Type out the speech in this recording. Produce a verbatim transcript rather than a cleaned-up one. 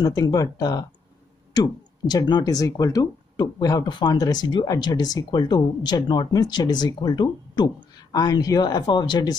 Nothing but uh, two. Z naught is equal to two. We have to find the residue at z is equal to z naught, means z is equal to two. And here f of z is